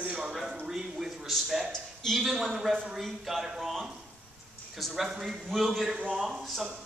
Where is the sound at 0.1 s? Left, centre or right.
Centre.